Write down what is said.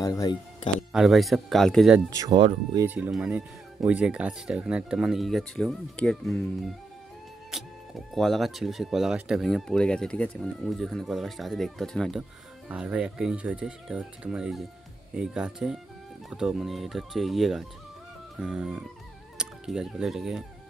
আর ভাই সব কালকে যা ঝড় হয়েছিল, মানে ওই যে গাছটা ওখানে একটা মানে ই গাছ ছিল, কি কলা গাছ ছিল, সেই কলা গাছটা ভেঙে পড়ে গেছে, ঠিক আছে। মানে ওই যেখানে কলা গাছটা আছে দেখতে পাচ্ছেন হয়তো। আর ভাই একটা জিনিস হয়েছে, সেটা হচ্ছে তোমার এই যে এই গাছে কত মানে এটা হচ্ছে ইয়ে গাছ, কী গাছ বলে এটাকে,